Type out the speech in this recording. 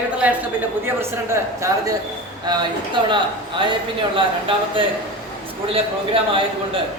Lions ക്ലബിന്റെ പുതിയ president charge ഇത്തവണ ആയ പിന്നെയുള്ള രണ്ടാമത്തെ സ്കൂളിലെ പ്രോഗ്രാം ആയതുകൊണ്ട്.